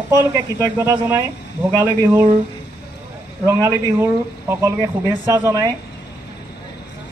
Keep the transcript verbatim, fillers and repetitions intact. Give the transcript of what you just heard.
সকলোকে কৃতজ্ঞতা জনাই ভোগালী বিহুৰ, ৰঙালী বিহুৰ সকলোকে শুভেচ্ছা জনাই।